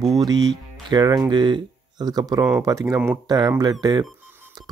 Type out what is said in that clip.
பூரி, கிழங்கு, அதுக்கப்புறம் பார்த்திங்கன்னா முட்டை ஆம்லெட்டு.